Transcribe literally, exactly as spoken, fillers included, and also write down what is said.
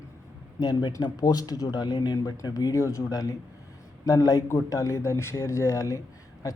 నేను పెట్టిన పోస్ట్ చూడాలి, నేను పెట్టిన వీడియో చూడాలి, దాన్ని లైక్ కొట్టాలి, దాన్ని షేర్ చేయాలి.